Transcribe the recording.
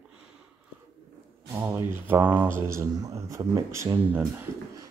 All these vases and for mixing and.